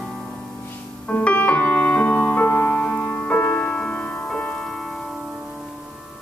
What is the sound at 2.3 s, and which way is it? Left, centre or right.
Music, left.